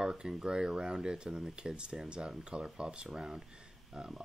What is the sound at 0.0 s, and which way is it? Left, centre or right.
Speech, centre.